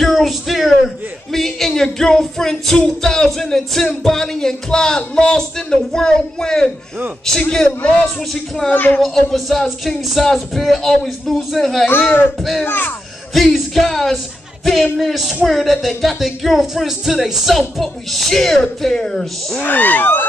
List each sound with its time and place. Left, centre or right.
0.0 s a sound: centre
3.0 s music: centre
7.4 s a man's voice: left
8.6 s speech: left
9.0 s speech: centre
12.6 s speech: left
13.3 s speech: centre
19.6 s speech: left